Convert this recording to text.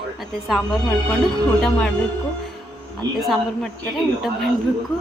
ಮತ್ತು ಸಾಂಬಾರು ಮಾಡಿಕೊಂಡು ಊಟ ಮಾಡಬೇಕು. ಅತ್ತೆ ಸಾಂಬಾರು ಮಾಡ್ತಾರೆ, ಊಟ ಮಾಡಬೇಕು.